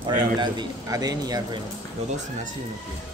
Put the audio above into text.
Ahora voy a hablar de ADN y ARN. Los dos son ácidos nucleicos.